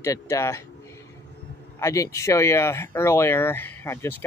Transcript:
That I didn't show you earlier. I just